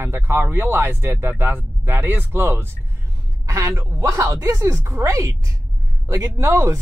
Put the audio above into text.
And the car realized it that is closed. And wow, this is great. Like, it knows.